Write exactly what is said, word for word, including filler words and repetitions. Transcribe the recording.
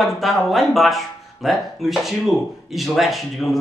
A guitarra lá embaixo, né? No estilo Slash, digamos.